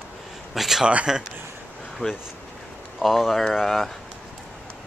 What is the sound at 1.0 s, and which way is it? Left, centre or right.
Speech, centre.